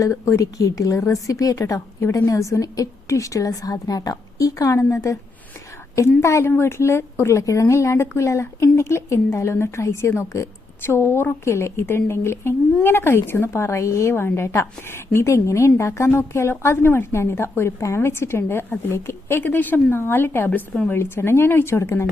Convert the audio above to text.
ഒരു കിടിലൻ റെസിപ്പി ആയിട്ടോ. ഇവിടെ നഴ്സുവിന് ഏറ്റവും ഇഷ്ടമുള്ള സാധനം കേട്ടോ ഈ കാണുന്നത്. എന്തായാലും വീട്ടിൽ ഉരുളക്കിഴങ്ങ് ഇല്ലാണ്ടിരിക്കില്ലല്ലോ. ഉണ്ടെങ്കിൽ എന്തായാലും ഒന്ന് ട്രൈ ചെയ്ത് നോക്ക്. ചോറൊക്കെ അല്ലേ, ഇതുണ്ടെങ്കിൽ എങ്ങനെ കഴിച്ചു എന്ന് പറയേ വേണ്ട കേട്ടോ. ഇനി ഇതെങ്ങനെ ഉണ്ടാക്കാൻ നോക്കിയാലോ. അതിന് വേണ്ടി ഞാനിതാ ഒരു പാൻ വെച്ചിട്ടുണ്ട്. അതിലേക്ക് ഏകദേശം 4 ടേബിൾ സ്പൂൺ വെളിച്ചെണ്ണ ഞാൻ ഒഴിച്ചു കൊടുക്കുന്നുണ്ട്.